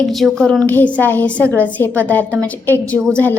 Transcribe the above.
एकजीव करून घ्यायचं आहे सगळंच हे पदार्थ, म्हणजे एकजीव झालं.